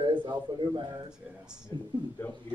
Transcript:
Alpha Numax, yes. Don't